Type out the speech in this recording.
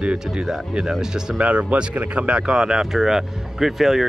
Do to do that. You know, it's just a matter of what's going to come back on after a grid failure.